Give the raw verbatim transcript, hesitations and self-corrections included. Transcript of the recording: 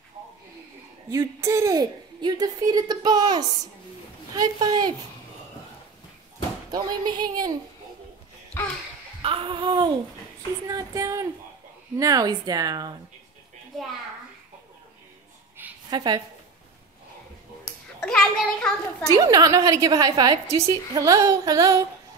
You did it! You defeated the boss! High five! Don't leave me hanging. Oh, he's not down. Now he's down. Yeah. High five. Okay, I'm gonna count to five. Do you not know how to give a high five? Do you see? Hello, hello.